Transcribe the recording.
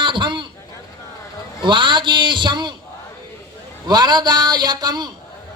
వాగీశం వరదాయకం.